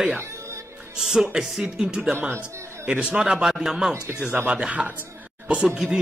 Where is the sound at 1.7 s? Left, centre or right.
Centre.